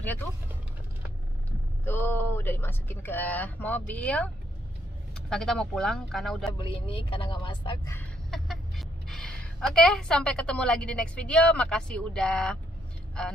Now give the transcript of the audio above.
Lihat tuh. Tuh udah dimasukin ke mobil. Nah, kita mau pulang karena udah beli ini, karena nggak masak. Oke, sampai ketemu lagi di next video. Makasih udah.